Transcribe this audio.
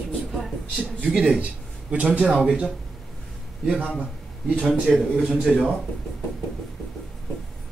18. 16이 되겠지. 이거 전체 나오겠죠? 이해 가는가? 이 전체, 이거 전체죠.